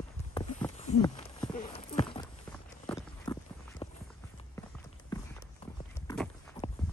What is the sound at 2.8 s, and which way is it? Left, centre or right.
Clip-clop, centre.